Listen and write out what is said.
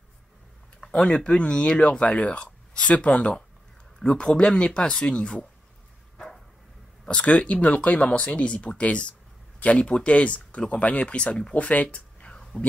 On ne peut nier leur valeur. Cependant, le problème n'est pas à ce niveau. Parce que Ibn al-Qayyim a mentionné des hypothèses. Il y a l'hypothèse que le compagnon ait pris ça du prophète, ou bien